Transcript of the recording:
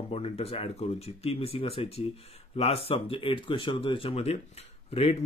Compound interest add करूनची, ती missing असायची. Last सम जे eighth question होतं, त्याच्यामध्ये रेट.